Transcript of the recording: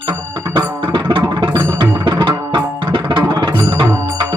(no speech)